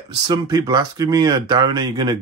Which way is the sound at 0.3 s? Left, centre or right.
Centre.